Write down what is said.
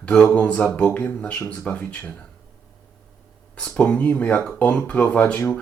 Drogą za Bogiem, naszym Zbawicielem. Wspomnijmy, jak On prowadził.